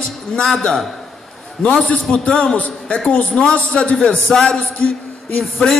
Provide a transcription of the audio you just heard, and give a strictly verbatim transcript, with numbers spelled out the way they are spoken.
Nada. Nós disputamos é com os nossos adversários que enfrentam.